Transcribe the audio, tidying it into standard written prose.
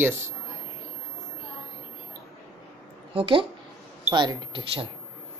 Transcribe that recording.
Okay, fire detection.